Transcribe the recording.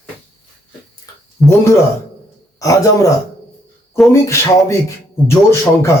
বন্ধুরা, আজ আমরা ক্রমিক স্বাভাবিক জোড় সংখ্যা।